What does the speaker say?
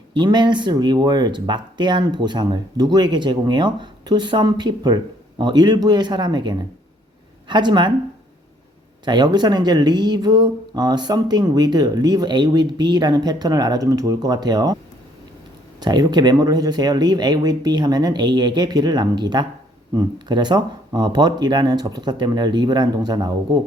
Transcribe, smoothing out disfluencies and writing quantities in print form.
Immense rewards, 막대한 보상을 누구에게 제공해요? To some people, 일부의 사람에게는. 하지만 자, 여기서는 이제 leave something with, leave A with B라는 패턴을 알아주면 좋을 것 같아요. 자, 이렇게 메모를 해주세요. Leave A with B 하면은 A에게 B를 남기다. 그래서 but이라는 접속사 때문에 leave라는 동사 나오고.